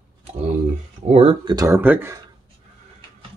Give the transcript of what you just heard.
Or guitar pick.